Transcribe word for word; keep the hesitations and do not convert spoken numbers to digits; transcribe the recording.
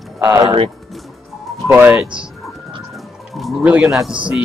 Uh, I agree. But really gonna have to see.